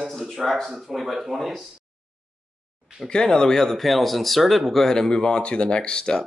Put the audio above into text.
Into the tracks of the 20 by 20s. Okay, now that we have the panels inserted, we'll go ahead and move on to the next step.